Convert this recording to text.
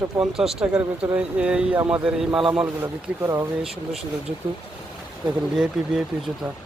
50 টাকার ভিতরে এই আমাদের এই মালামালগুলো বিক্রি করা হবে। এই সুন্দর সুন্দর জুতো দেখেন, ভিআইপি ভিআইপি জুতা।